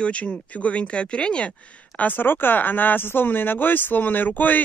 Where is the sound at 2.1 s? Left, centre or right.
Left.